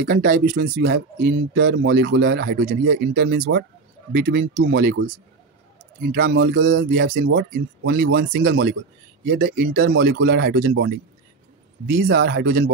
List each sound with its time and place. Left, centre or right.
0.0 s speech: right
6.1 s speech: right
6.9 s speech: right